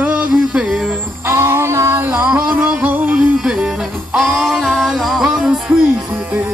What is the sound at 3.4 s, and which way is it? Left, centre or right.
Music, centre.